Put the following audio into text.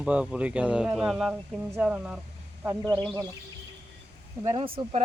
ரொம்ப பிடிக்காத. நல்லா இருக்கும், பிஞ்சாக நல்லாயிருக்கும். தண்டு வரையும் போகலாம். பாருங்க, சூப்பராக.